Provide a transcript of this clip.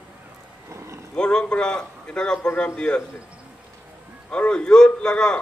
Morom para enaka program di ase. Aro youth laga.